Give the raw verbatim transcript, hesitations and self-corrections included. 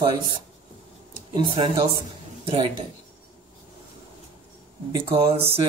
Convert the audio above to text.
Five in front of right eye, because.